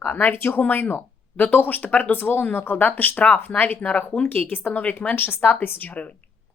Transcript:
Навіть його майно. До того ж, тепер дозволено накладати штраф навіть на рахунки, які становлять менше 100 тисяч гривень.